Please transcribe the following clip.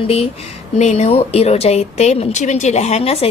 అండి. నేను ఈరోజు అయితే మంచి మంచి లెహంగాస్.